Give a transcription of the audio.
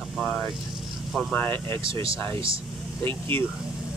Park for my exercise. Thank you.